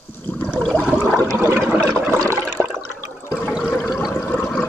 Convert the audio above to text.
(no speech)